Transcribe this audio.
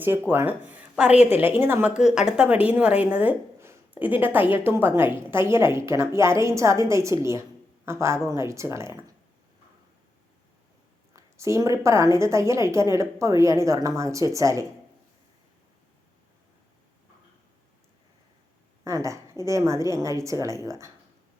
തയ്ച്ചേക്കുവാണ്. അപ്പം അറിയത്തില്ല. ഇനി നമുക്ക് അടുത്ത പടി എന്ന് പറയുന്നത് ഇതിന്റെ തയ്യൽ തുമ്പങ്ങ് തയ്യലഴിക്കണം. ഈ അര ഇഞ്ച് ആദ്യം തയ്ച്ചില്ലേ, ആ ഭാഗം അങ്ങ് അഴിച്ച് കളയണം. സീം റിപ്പറാണ് ഇത്. തയ്യലഴിക്കാൻ എളുപ്പ വഴിയാണ് ഇതൊരെണ്ണം വാങ്ങിച്ചു വെച്ചാൽ. വേണ്ട, ഇതേമാതിരി അങ്ങ് അഴിച്ച് കളയുക.